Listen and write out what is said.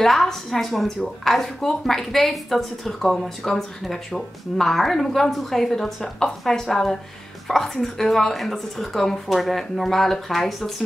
Helaas zijn ze momenteel uitverkocht, maar ik weet dat ze terugkomen. Ze komen terug in de webshop. Maar dan moet ik wel toegeven dat ze afgeprijsd waren voor €28 en dat ze terugkomen voor de normale prijs. Dat is